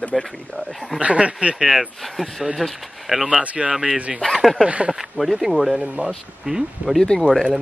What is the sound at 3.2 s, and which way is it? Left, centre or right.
Speech, right.